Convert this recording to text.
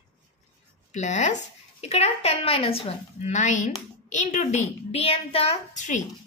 Plus ఇక్కడ 10 minus 1 9 into d, d ఎంత? 3.